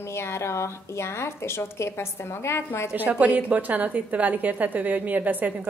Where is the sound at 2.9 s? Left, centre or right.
Right.